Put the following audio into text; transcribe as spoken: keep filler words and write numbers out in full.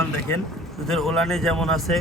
দেখেন দুধের ওলানে যেমন আছে।